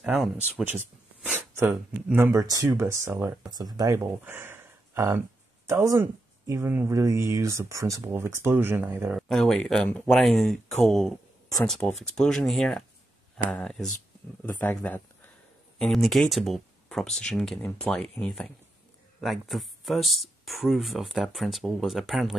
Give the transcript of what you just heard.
Elements, which is the number 2 bestseller of the Bible, doesn't even really use the principle of explosion either. By the way, what I call principle of explosion here is the fact that any negatable proposition can imply anything. Like, the first proof of that principle was apparently